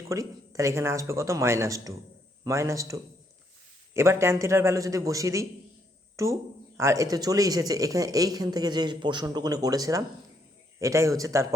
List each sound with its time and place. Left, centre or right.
0.1 s speech: centre